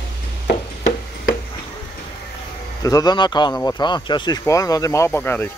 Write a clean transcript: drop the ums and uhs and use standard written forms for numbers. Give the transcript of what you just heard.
Das hat dann auch keiner was, ha? Zuerst die Sparen, dann die Mauerbank einrichten.